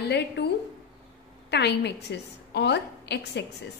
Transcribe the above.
To time axis or x axis.